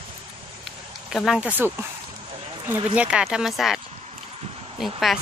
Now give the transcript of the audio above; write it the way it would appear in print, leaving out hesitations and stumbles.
กำลังจะสุก ในบรรยากาศธรรมชาติ นึ่งปลา